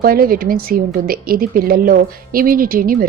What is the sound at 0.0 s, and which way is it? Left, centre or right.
A woman's voice, right.